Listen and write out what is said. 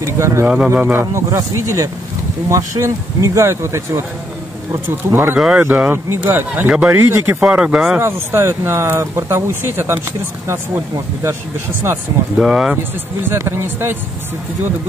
Перегорают. Да. Много раз видели, у машин мигают вот эти вот противотуманки. Моргают, да. Мигают. Они габаритики фарок, да. Сразу ставят на бортовую сеть, а там 14-15 вольт, может быть, даже до 16 может. Да. Если стабилизатор не ставить, светодиоды